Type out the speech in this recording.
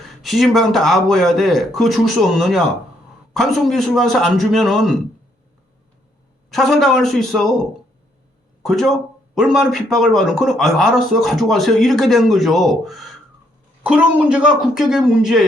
시진핑한테 아부해야 돼. 그거 줄 수 없느냐? 간송미술관에서 안 주면은 자살당할 수 있어. 그죠? 얼마나 핍박을 받는, 그럼, 알았어요. 가져가세요. 이렇게 된 거죠. 그런 문제가 국격의 문제.